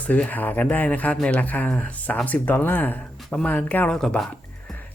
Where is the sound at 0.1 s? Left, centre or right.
Left.